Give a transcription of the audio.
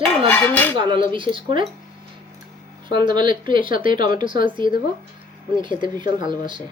ওনার জন্যই বানানো বিশেষ করে। সন্ধ্যাবেলা একটু এর সাথে টমেটো সস দিয়ে দেবো, উনি খেতে ভীষণ ভালোবাসে।